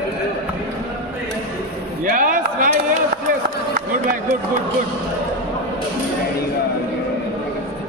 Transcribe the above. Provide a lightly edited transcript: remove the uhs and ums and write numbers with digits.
Yes भाई, yes yes, good भाई, good good good.